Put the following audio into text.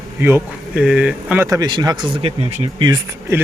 Yok. Ama tabii şimdi haksızlık etmeyeyim. Şimdi bir üst eli.